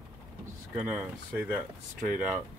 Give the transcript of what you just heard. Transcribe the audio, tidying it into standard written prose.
Just gonna say that straight out.